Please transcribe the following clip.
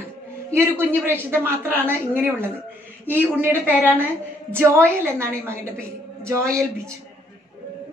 ഈ ഒരു കുഞ്ഞു പ്രേക്ഷിതം മാത്രമാണ് ഇങ്ങനെയുള്ളത്. ഈ ഉണ്ണിയുടെ പേരാണ് ജോയൽ എന്നാണ് ഈ മകന്റെ പേര്, ജോയൽ ബിജു.